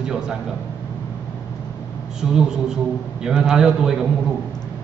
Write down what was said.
就有三个，输入输出，有没有？它又多一个目录。